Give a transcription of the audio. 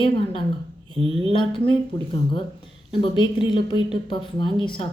வேண்டாங்க, எல்லாருக்குமே பிடிக்குங்க. நம்ம பேக்கரியில் போயிட்டு பஃப் வாங்கி.